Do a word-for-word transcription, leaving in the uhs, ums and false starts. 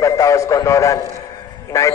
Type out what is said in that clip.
पड़ता उसको नौ run. Nine.